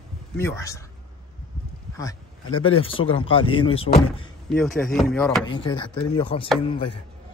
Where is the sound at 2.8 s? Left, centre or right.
Centre.